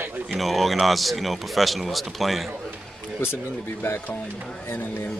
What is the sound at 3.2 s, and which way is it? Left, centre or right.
Speech, left.